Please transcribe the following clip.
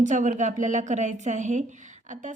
चा वर्ग आपल्याला करायचा आहे. आता.